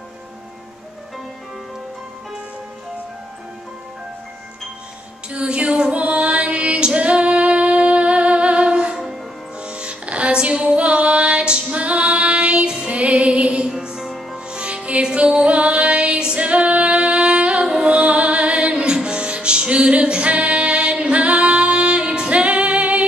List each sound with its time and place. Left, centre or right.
5.3 s music: right
13.7 s music: centre
14.5 s music: right